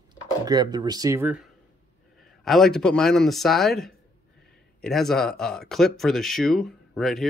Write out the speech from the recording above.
Grab the receiver. I like to put mine on the side. It has a clip for the shoe right here.